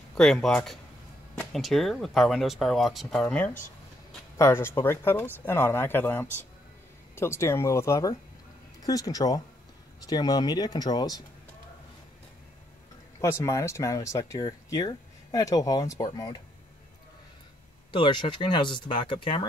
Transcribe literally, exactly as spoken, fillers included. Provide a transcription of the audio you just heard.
Gray and black interior with power windows, power locks, and power mirrors, power adjustable brake pedals, and automatic headlamps. Tilt steering wheel with lever, cruise control, steering wheel media controls, plus and minus to manually select your gear, and a tow haul in sport mode. The large touchscreen houses the backup camera.